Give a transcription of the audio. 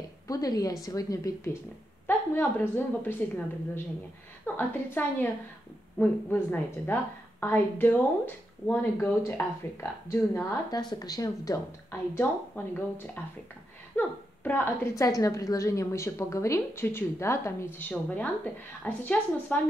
Буду ли я сегодня петь песню? Так мы образуем вопросительное предложение. Ну, отрицание, вы знаете, да? I don't want to go to Africa. Do not, да, сокращаем в don't. I don't want to go to Africa. Ну, про отрицательное предложение мы еще поговорим чуть-чуть, да, там есть еще варианты. А сейчас мы с вами